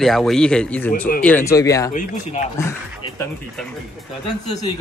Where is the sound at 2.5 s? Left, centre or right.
Centre.